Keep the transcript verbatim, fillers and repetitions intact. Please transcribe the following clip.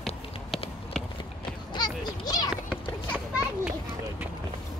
Раз не верят, то сейчас проверят.